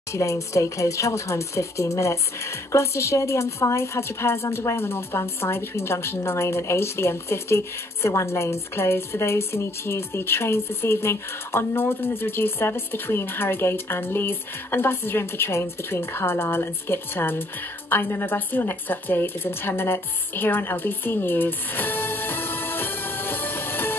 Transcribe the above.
Two lanes stay closed. Travel time is 15 minutes. Gloucestershire, the M5 has repairs underway on the northbound side between junction 9 and 8 of the M50, so one lane's closed. For those who need to use the trains this evening, on Northern there's reduced service between Harrogate and Leeds, and buses are in for trains between Carlisle and Skipton. I'm Emma Bussey. Your next update is in 10 minutes here on LBC News.